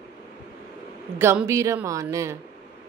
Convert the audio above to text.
கம்பீரமான.